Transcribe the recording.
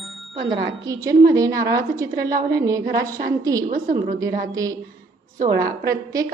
15. किचनमध्ये नारळाचं चित्र लावल्याने घरात शांती व समृद्धी राहते. 16. प्रत्येक.